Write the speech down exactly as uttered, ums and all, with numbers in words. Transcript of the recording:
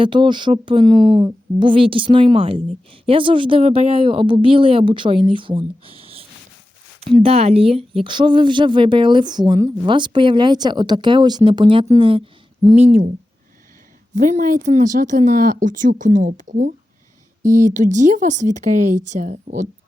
Того, щоб, ну, був якийсь нормальний. Я завжди вибираю або білий, або чорний фон. Далі, якщо ви вже вибрали фон, у вас появляється отаке ось непонятне меню. Ви маєте нажати на оцю кнопку, і тоді у вас відкриється от.